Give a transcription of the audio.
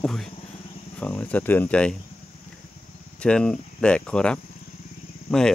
อุ้ย ฟังแล้วสะเทือนใจ เชิญแดกขอรับ ไม่